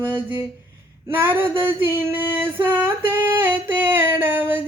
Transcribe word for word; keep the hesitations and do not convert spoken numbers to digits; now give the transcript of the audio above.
નારદજીને સાથે તેડવજે.